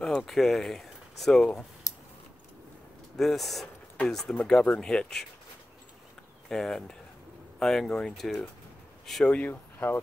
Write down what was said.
Okay, so this is the Magovern hitch, and I am going to show you how